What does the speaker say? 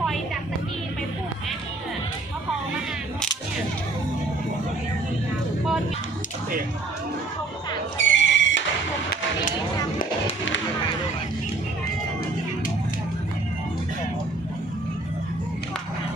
อยจากตะกี้ไปพูดนะ มาพอมาอ่านพอเนี่ย เปิด ชมสารแสดง ชมนี้จาก